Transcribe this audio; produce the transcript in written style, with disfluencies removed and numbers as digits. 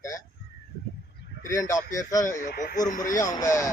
3.5 இயர்ஸாக ஒவ்வொரு முறையும் அவங்க.